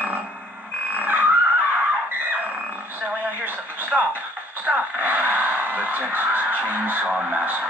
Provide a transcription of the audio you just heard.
Sally, I hear something. Stop! Stop! The Texas Chainsaw Massacre.